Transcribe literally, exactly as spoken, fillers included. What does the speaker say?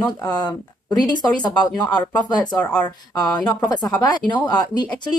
know, um, reading stories about, you know, our prophets or our, uh, you know, Prophet Sahabat, you know, uh, we actually.